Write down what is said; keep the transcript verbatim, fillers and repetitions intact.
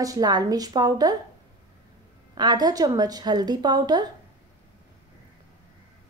लाल मिर्च पाउडर, आधा चम्मच हल्दी पाउडर।